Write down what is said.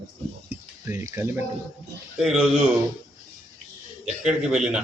ఈరోజు ఎక్కడికి వెళ్ళినా.